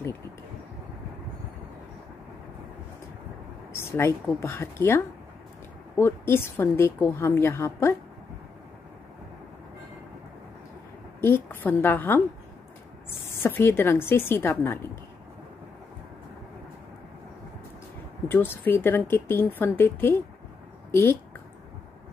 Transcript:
ले लेंगे। सिलाई को बाहर किया और इस फंदे को हम यहाँ पर एक फंदा हम सफेद रंग से सीधा बना लेंगे। जो सफेद रंग के 3 फंदे थे, 1,